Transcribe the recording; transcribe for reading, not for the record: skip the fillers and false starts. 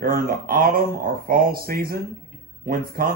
During the autumn or fall season, when